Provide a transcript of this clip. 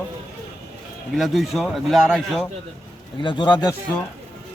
এগুলা 200, এগুলা 250, এগুলা জোড়া 150।